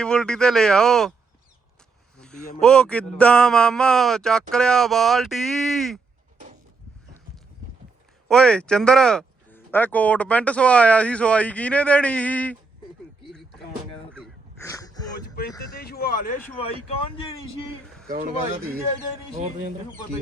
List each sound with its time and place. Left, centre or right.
0.0 s speech: centre
2.1 s a sound: centre
2.6 s speech: centre
8.3 s speech: centre
14.1 s a sound: centre
15.7 s speech: left
18.1 s speech: right